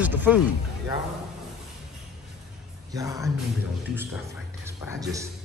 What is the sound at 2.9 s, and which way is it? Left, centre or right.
Speech, centre.